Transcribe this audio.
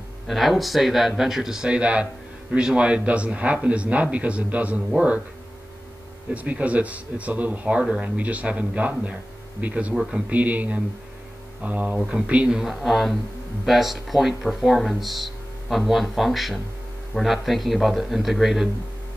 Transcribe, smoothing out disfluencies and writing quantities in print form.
And I would say that, venture to say that the reason why it doesn't happen is not because it doesn't work, it's because it's a little harder and we just haven't gotten there because we're competing and we're competing on best point performance on one function. We're not thinking about the integrated.